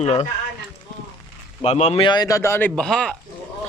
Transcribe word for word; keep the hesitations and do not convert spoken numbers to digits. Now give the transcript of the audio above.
Na. Daanan mo. Ba, mamaya ay dadaan ay baha. Oo.